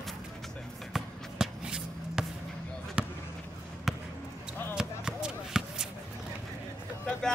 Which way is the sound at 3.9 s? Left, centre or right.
Centre.